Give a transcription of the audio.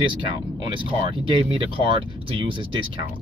Discount on his card. He gave me the card to use his discount.